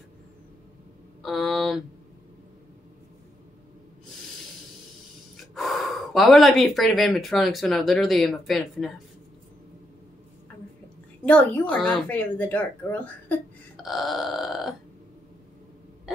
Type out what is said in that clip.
Why would I be afraid of animatronics when I literally am a fan of FNAF? No, you are not afraid of the dark, girl.